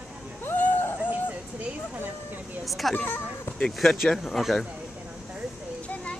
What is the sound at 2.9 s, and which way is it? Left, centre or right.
Speech, left.